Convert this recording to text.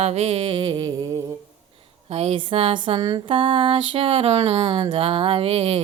ऐसा संता शरण जावे.